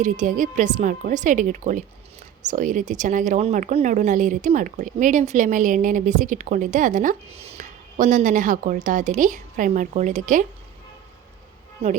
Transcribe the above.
ರೀತಿಯಾಗಿ ಪ್ರೆಸ್ ಮಾಡಿಕೊಂಡು ಸೈಡಿಗೆ ಇಟ್ಕೊಳ್ಳಿ. ಸೊ ಈ ರೀತಿ ಚೆನ್ನಾಗಿ ರೌಂಡ್ ಮಾಡ್ಕೊಂಡು ನಡುವಿನಲ್ಲಿ ಈ ರೀತಿ ಮಾಡ್ಕೊಳ್ಳಿ. ಮೀಡಿಯಮ್ ಫ್ಲೇಮಲ್ಲಿ ಎಣ್ಣೆನ ಬಿಸಿಗೆ ಇಟ್ಕೊಂಡಿದ್ದೆ, ಅದನ್ನು ಒಂದೊಂದನ್ನೇ ಹಾಕ್ಕೊಳ್ತಾ ಇದ್ದೀನಿ ಫ್ರೈ ಮಾಡ್ಕೊಳ್ಳೋದಕ್ಕೆ. ನೋಡಿ.